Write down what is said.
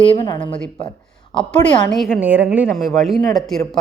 தேவன் அனுமதிப்பார். அப்படி அநேக நேரங்களில் நம்மை வழி நடத்தியிருப்பார்.